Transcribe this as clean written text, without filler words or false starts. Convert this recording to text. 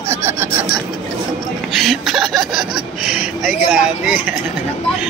Ay, grabe.